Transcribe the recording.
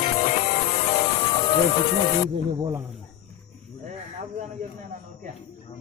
वो कितने कहीं बोला।